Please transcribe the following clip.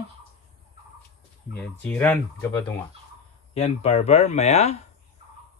Ia gerund gipa donga. Ian verb-ara maia?